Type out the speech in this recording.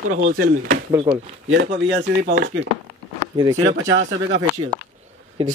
पूरा होलसेल में। बिल्कुल। ये देखो VLCC pouch kit, ये देखिए सिर्फ 50 रुपए का फेशियल।